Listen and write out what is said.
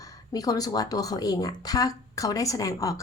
มีความรู้สึกว่าตัวเขาเองอะถ้าเขาได้แสดงออก